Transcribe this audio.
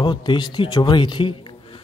बहुत तेज थी, चुभ रही थी।